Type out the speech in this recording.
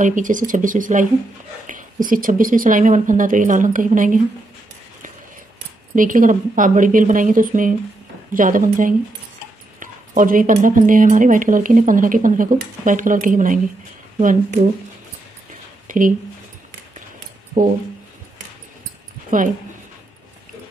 और ये पीछे से 26वीं सिलाई है। इसी 26वीं सिलाई में 1 फंदा तो ये लाल रंग का ही बनाएंगे हम। देखिए अगर आप बड़ी बेल बनाएंगे तो उसमें ज़्यादा बन जाएंगे। और जो ये 15 फंदे हैं हमारे वाइट कलर के, इन्हें 15 के 15 को वाइट कलर के ही बनाएंगे। 1 2 3 4 5।